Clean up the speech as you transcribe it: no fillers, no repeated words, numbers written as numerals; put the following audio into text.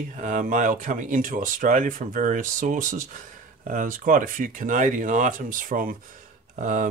Mail coming into Australia from various sources. There's quite a few Canadian items from